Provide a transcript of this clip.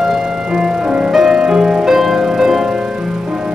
(no speech)